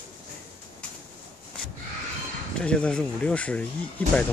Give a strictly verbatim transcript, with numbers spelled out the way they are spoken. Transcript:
这些都是五六十、一一百多。